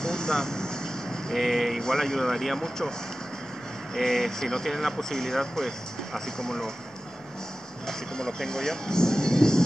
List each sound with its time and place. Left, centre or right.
0.0 s vehicle: left
1.3 s speech: centre
1.8 s speech: centre
3.9 s speech: centre
4.6 s speech: centre
7.8 s speech: centre